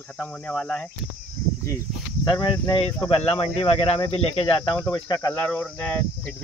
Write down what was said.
ख़त्म होने वाला है। जी सर, मैं इसको गल्ला मंडी वगैरह में भी लेके जाता हूँ तो इसका कलर और।